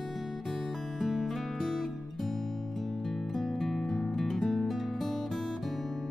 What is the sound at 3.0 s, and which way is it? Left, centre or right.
Music, centre.